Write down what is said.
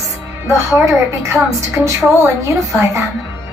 The harder it becomes to control and unify them.